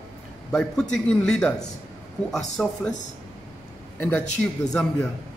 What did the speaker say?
By putting in leaders who are selfless and achieve the Zambia.